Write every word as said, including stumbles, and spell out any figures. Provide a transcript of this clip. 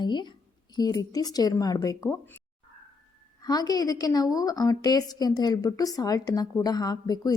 ಈ ರೀತಿ ಸ್ಟಿರ್ ಮಾಡಬೇಕು. ಹಾಗೆ ಇದಕ್ಕೆ ನಾವು ಟೇಸ್ಟ್ಗೆ ಅಂತ ಹೇಳ್ಬಿಟ್ಟು ಸಾಲ್ಟನ್ನ ಕೂಡ ಹಾಕಬೇಕು.